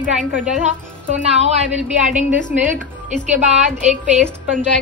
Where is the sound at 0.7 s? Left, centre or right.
Centre.